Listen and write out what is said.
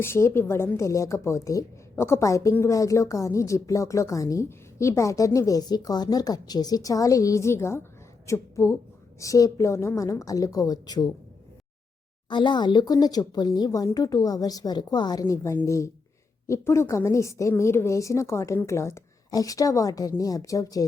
Shape ఇవ్వడం తెలియకపోతే ఒక పైపింగ్ బ్యాగ్లో కానీ జిప్లాక్లో కానీ ఈ బ్యాటర్ని వేసి కార్నర్ కట్ చేసి చాలా ఈజీగా చుప్పు షేప్లోనూ మనం అల్లుకోవచ్చు. అలా అల్లుకున్న చుప్పుల్ని 1 to 2 hours వరకు ఆరనివ్వండి. ఇప్పుడు గమనిస్తే మీరు వేసిన cotton cloth extra వాటర్ని అబ్జర్వ్ చేసి.